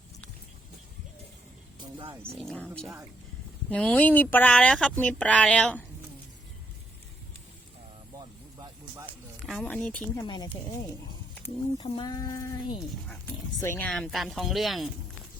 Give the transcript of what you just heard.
ต้องได้ สวยงามใช่ หนุยมีปลาแล้วครับ มีปลาแล้ว บอนบุบะบุบะเลย เอาอันนี้ทิ้งทำไมล่ะเธอเอ้ย ทิ้งทำไมเนี่ยสวยงามตามท้องเรื่อง